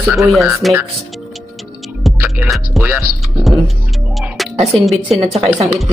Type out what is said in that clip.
Sibuyas, mix. Lagyan ng sibuyas. Asin, bitsin at saka isang itlog.